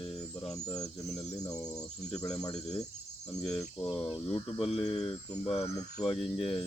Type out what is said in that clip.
ಬರೋವಂಥ ಜಮೀನಲ್ಲಿ ನಾವು ಶುಂಠಿ ಬೆಳೆ ಮಾಡಿದ್ದೀವಿ. ನಮಗೆ ಯೂಟ್ಯೂಬಲ್ಲಿ ತುಂಬ ಮುಕ್ತವಾಗಿ ಹಿಂಗೆ.